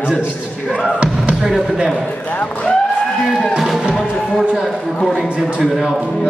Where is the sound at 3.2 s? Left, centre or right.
Centre.